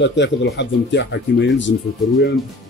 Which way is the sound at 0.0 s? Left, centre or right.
Left.